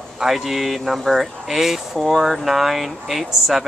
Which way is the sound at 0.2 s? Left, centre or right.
Centre.